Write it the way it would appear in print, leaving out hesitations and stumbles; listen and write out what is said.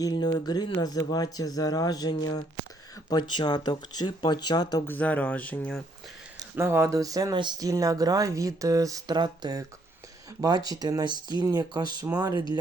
Настільної гри називається "Зараження. Початок" чи "Початок зараження". Нагадую, це настільна гра від Стратег. Бачите, настільні кошмари для.